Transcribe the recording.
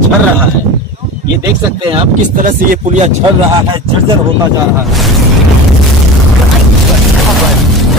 झड़ रहा है। ये देख सकते हैं आप किस तरह से ये पुलिया झड़ रहा है, जर्जर होता जा रहा है।